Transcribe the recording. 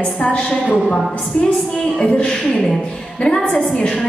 Старшая группа с песней «Вершины». Номинация смешанная.